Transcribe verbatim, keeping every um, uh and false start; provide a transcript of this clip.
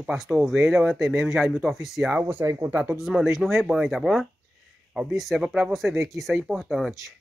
Pastor Ovelha ou até mesmo Jaimilton Oficial, você vai encontrar todos os manejos no rebanho, tá bom? Observa para você ver que isso é importante.